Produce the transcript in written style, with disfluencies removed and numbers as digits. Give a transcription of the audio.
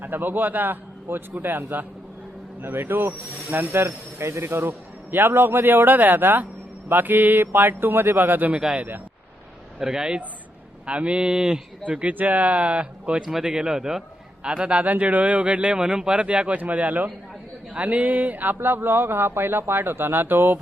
आता बघू आता कोच कुठे आहे आमचा न, भेटू नंतर, काहीतरी करू. या ब्लॉगमध्ये एवढंच आहे आता, बाकी पार्ट 2 मध्ये बघा तुम्ही काय आहे त्या. तर गाईज, आम्ही चुकीच्या कोचमध्ये गेलो होतो. आता दादांचे डोळे उघडले म्हणून परत या कोचमध्ये आलो. आणि आपला ब्लॉग हा पहिला पार्ट होता ना तो.